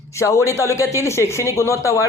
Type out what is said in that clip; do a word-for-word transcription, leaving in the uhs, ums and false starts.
शाहूवाडी तालुक्यातील शैक्षणिक गुणवत्ता वाढ.